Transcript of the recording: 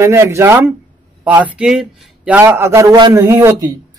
मैंने एग्जाम पास की, या अगर वह नहीं होती।